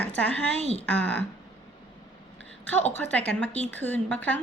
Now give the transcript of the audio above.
ากจะให้เข้าอกเข้าใจกันมากยิ่งขึ้น บางครั้ง